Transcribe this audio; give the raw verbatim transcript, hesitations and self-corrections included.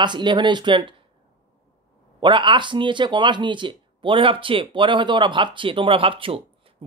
Class ইলেভেনের student, ওরা arts নিয়েছে, কমার্স নিয়েছে, পরে ভাবছে, পরে হয়তো ওরা ভাবছে, তোমরা ভাবছো।